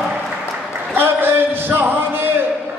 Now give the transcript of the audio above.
Ev êrişa hanê.